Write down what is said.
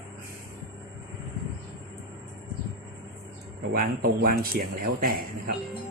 วางตรงวางเฉียงแล้วแต่นะครับ